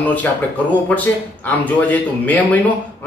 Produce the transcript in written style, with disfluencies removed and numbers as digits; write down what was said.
છે આપણે કરવો પડશે. આમ જોવા જઈએ તો મે મહિનો.